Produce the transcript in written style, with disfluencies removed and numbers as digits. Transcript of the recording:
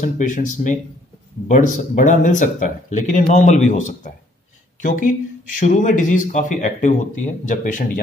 Patients में बड़ा मिल सकता है, लेकिन ये नॉर्मल भी हो सकता है, क्योंकि शुरू में डिजीज काफी एक्टिव होती है। जब पेशेंट।